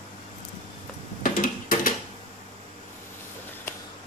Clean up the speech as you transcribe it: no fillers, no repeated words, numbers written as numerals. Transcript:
(no speech)